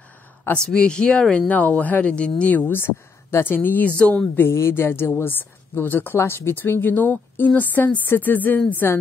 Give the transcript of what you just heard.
As we're hearing now, we heard in the news that in Izombe there was a clash between, you know, innocent citizens